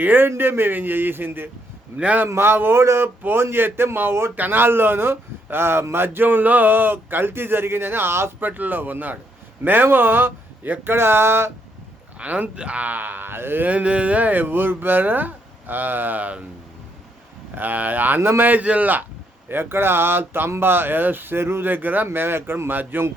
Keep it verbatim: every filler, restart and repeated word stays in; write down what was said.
ఏంటి మేము ఏం చేసింది? నేను మా వాడు ఫోన్ చేస్తే మా వాడు తెనాల్లోను మద్యంలో కల్తీ జరిగిందని హాస్పిటల్లో ఉన్నాడు. మేము ఇక్కడ అనంత ఏంటి ఊరి పేరు, అన్నమయ్య జిల్లా, ఎక్కడ తంబ ఏదో చెరువు దగ్గర మేము ఇక్కడ మద్యం.